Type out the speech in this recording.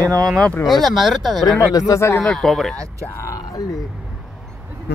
No, primo. Es la madrota de la primo, le está saliendo el cobre. Chale.